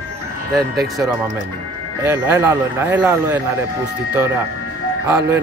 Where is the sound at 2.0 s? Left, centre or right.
Centre.